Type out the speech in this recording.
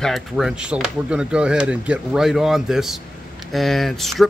Impact wrench, so we're going to go ahead and get right on this and strip.